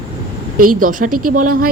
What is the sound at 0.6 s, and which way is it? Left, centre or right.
Speech, right.